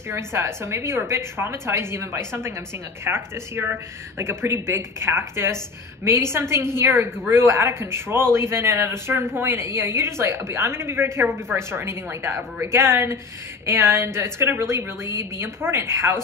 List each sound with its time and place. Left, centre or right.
0.1 s speech: right